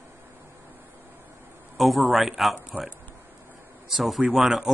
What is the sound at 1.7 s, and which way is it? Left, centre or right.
Speech, centre.